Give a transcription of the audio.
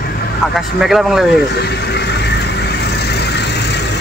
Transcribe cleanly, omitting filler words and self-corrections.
আকাশ মেঘলা মেঘলা হয়ে গেছে।